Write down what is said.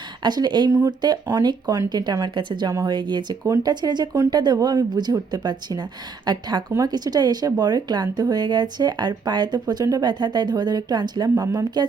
আসলে এই মুহূর্তে অনেক কন্টেন্ট আমার কাছে জমা হয়ে গিয়েছে, কোনটা ছেড়ে যে কোনটা দেবো আমি বুঝে উঠতে পারছি না। আর ঠাকুমা কিছুটা এসে বড়ই ক্লান্ত হয়ে গেছে, আর পায়ে তো প্রচণ্ড ব্যথা, তাই ধরে ধরে একটু আনছিলাম। মাম্মামকে।